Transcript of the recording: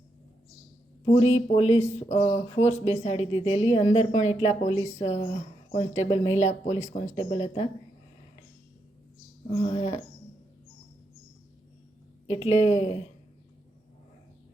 પૂરી police force બેસાડી દીધેલી. અંદર પણ એટલા પોલીસ કોન્સ્ટેબલ, મહિલા પોલીસ કોન્સ્ટેબલ હતા. એટલે.